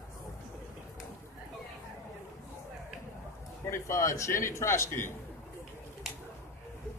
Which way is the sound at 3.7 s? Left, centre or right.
Left.